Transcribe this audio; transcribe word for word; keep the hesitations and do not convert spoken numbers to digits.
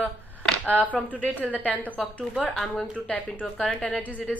Uh, from today till the tenth of October, I'm going to tap into your current energies. It is